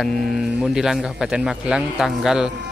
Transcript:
Muntilan Kabupaten Magelang tanggal